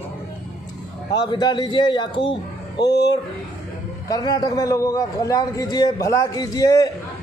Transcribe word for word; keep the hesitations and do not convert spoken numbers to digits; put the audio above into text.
आप विदा लीजिए याकूब, और कर्नाटक में लोगों का कल्याण कीजिए, भला कीजिए।